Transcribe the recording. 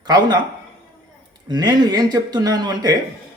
కావున నేను ఏం చెప్తున్నాను అంటే,